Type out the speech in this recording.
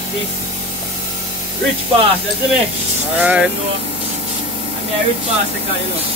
This Rich Boss, you see me? Alright. You know, I mean a Rich Boss, you know.